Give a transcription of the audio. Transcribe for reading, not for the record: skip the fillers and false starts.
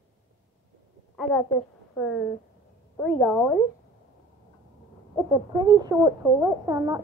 I got this for $3. It's a pretty short toilet, so I'm not